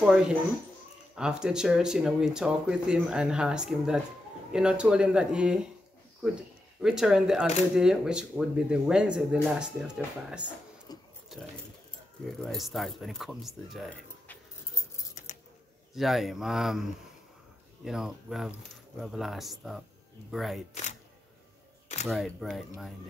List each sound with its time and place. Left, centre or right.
1.1 s speech: centre
6.8 s speech: centre
10.9 s a sound: centre
12.3 s speech: centre
15.9 s speech: centre
17.8 s speech: centre
22.0 s speech: centre